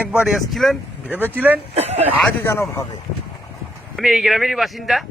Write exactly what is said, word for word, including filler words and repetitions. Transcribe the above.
একবার এসছিলেন, ভেবেছিলেন, আজও যেন ভাবে। আমি এই গ্রামেরই বাসিন্দা।